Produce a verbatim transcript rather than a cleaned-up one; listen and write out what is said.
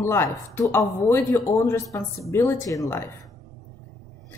life, to avoid your own responsibility in life.